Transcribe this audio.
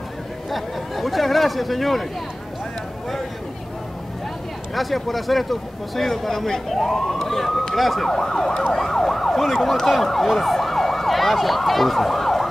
Muchas gracias, señores. Gracias por hacer esto posible para mí. Gracias. Zuli, ¿cómo estás? Gracias.